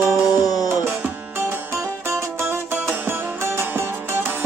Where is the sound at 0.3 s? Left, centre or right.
Left.